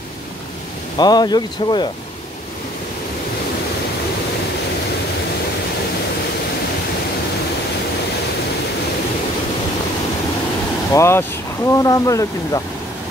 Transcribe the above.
아, 여기 최고야. 와, 시원함을 느낍니다.